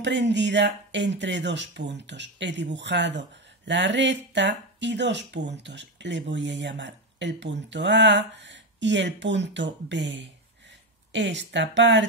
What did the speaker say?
Comprendida entre dos puntos. He dibujado la recta y dos puntos. Le voy a llamar el punto A y el punto B. Esta parte.